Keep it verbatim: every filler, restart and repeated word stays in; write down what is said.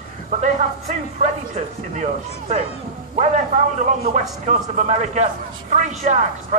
But they have two predators in the ocean too. Where they're found along the west coast of America, three sharks prey.